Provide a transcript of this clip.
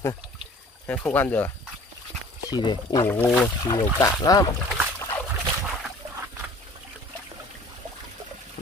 Không ăn được. Chỉ để ủa nhiều cạn lắm.